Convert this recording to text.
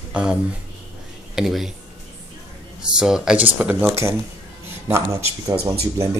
Anyway, so I just put the milk in, not much, because once you blend